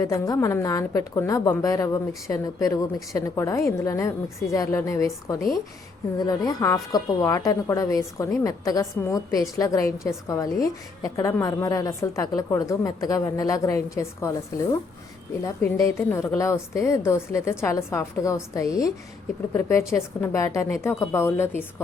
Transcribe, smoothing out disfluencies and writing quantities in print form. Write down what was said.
విధంగా మనం నానబెట్టుకున్న బొంబాయి రవ్వ మిక్చర్, పెరుగు మిక్చర్ని కూడా ఇందులోనే మిక్సీ జార్లోనే వేసుకొని ఇందులోనే హాఫ్ కప్ వాటర్ని కూడా వేసుకొని మెత్తగా స్మూత్ పేస్ట్లా గ్రైండ్ చేసుకోవాలి. ఎక్కడ మరమరాలు అసలు తగలకూడదు, మెత్తగా వెన్నలా గ్రైండ్ చేసుకోవాలి అసలు. ఇలా పిండి అయితే నురగలా వస్తే దోశలు అయితే చాలా సాఫ్ట్గా వస్తాయి. ఇప్పుడు ప్రిపేర్ చేసుకున్న బ్యాటర్ని అయితే ఒక బౌల్లో తీసుకోవాలి.